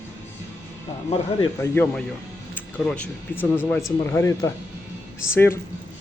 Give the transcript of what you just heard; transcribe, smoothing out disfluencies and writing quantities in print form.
А, Маргарита, йо-моє. Коротше, піца називається Маргарита. Сир.